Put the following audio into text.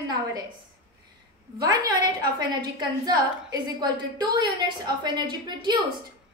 Nowadays. 1 unit of energy conserved is equal to 2 units of energy produced.